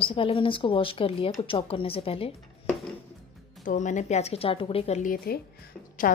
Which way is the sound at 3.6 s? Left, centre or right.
Left.